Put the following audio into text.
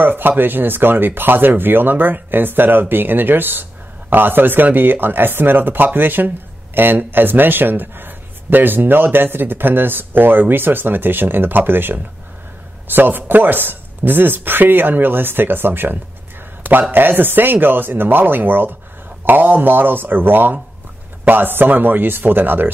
Of population is going to be positive real number instead of being integers. So it's going to be an estimate of the population. And as mentioned, there's no density dependence or resource limitation in the population. So of course, this is pretty unrealistic assumption. But as the saying goes in the modeling world, all models are wrong, but some are more useful than others.